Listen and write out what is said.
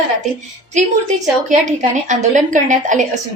शहरातील त्रिमूर्ती चौक या ठिकाणी आंदोलन करण्यात आले असून.